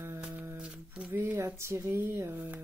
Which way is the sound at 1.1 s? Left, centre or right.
Right.